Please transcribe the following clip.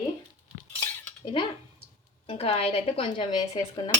ఇలా ఇంకా ఆయిల్ అయితే కొంచెం వేసేసుకుందాం.